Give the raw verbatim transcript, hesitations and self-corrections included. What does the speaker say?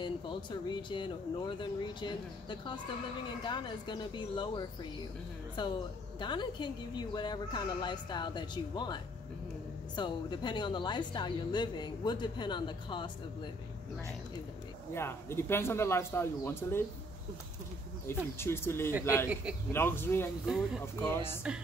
In Volta region or northern region, Mm-hmm. the cost of living in Ghana is going to be lower for you. Mm-hmm. So Ghana can give you whatever kind of lifestyle that you want. Mm-hmm. So depending on the lifestyle you're living will depend on the cost of living. Right. If that makes Yeah, it depends on the lifestyle you want to live. If you choose to live like luxury and good, of course.